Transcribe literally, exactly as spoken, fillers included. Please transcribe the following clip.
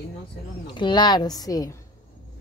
No sé los nombres. Claro, sí.